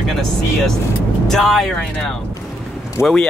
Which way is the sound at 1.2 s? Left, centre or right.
Centre.